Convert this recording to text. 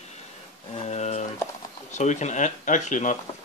So we can actually not